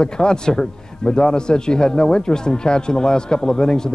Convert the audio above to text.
The concert. Madonna said she had no interest in catching the last couple of innings of